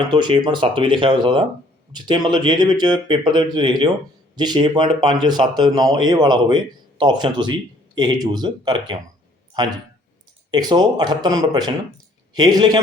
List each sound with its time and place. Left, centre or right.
0.1 s speech: centre